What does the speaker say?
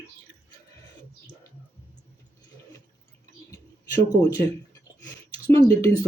Шовковичі. Смак дитинства.